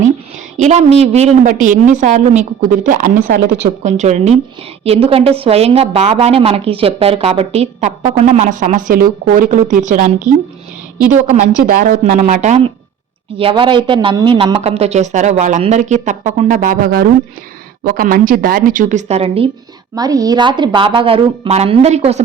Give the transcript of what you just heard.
ఇలా మీ వీలుని బట్టి ఎన్నిసార్లు మీకు కుదిరితే అన్నిసార్లు అయితే చెప్పుకొని చూడండి. ఎందుకంటే స్వయంగా బాబానే మనకి చెప్పారు కాబట్టి తప్పకుండా మన సమస్యలు కోరికలు తీర్చడానికి ఇది ఒక మంచి దారి అవుతుందన్నమాట. ఎవరైతే నమ్మి నమ్మకంతో చేస్తారో వాళ్ళందరికీ తప్పకుండా బాబాగారు ఒక మంచి దారిని చూపిస్తారండి. మరి ఈ రాత్రి బాబాగారు మనందరి కోసం.